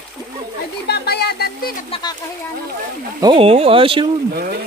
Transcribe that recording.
Ay, di babayadan din at nakakahiya naman. Oo, ayos yun.